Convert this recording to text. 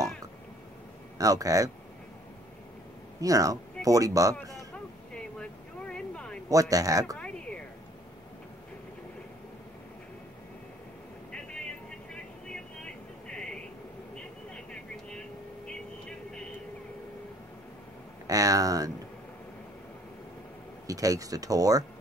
Okay. You know, 40 bucks. What the heck? And he takes the tour.